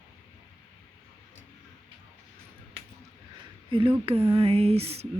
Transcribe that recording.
Hello guys.